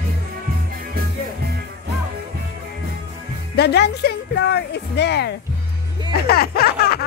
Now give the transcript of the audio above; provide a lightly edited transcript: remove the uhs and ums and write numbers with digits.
The dancing floor is there.